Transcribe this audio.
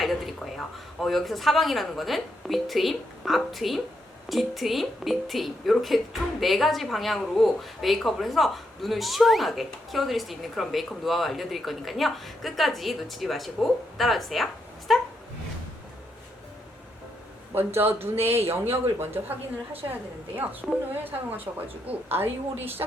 알려드릴 거예요. 여기서 사방이라는 거는 윗트임, 앞트임, 뒤트임, 밑트임 이렇게 총 4가지 방향으로 메이크업을 해서 눈을 시원하게 키워드릴 수 있는 그런 메이크업 노하우 알려드릴 거니까요. 끝까지 놓치지 마시고 따라와주세요. 스타트! 먼저 눈의 영역을 먼저 확인을 하셔야 되는데요. 손을 사용하셔가지고 아이 홀이